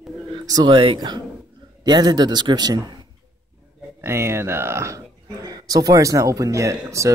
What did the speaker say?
So like, they added the description, and so far it's not open yet. So.